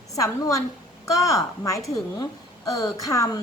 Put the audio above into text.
สำนวนก็หมายถึง คำ